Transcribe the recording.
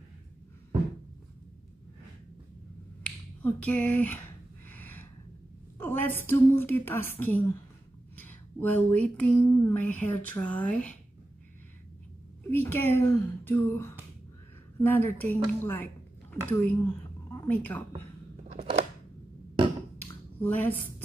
Okay, let's do multitasking. While waiting my hair dry, we can do another thing like doing makeup. Let's